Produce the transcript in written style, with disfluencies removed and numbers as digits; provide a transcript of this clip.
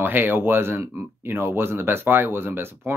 Hey, it wasn't the best fight, it wasn't best